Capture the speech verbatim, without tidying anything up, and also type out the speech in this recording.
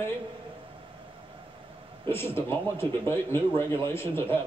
This is the moment to debate new regulations that have